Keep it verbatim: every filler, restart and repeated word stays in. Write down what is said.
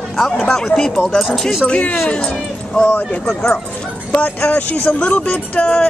Out and about with people, doesn't she, Celine? She's, oh, yeah, good girl. But uh, she's a little bit uh,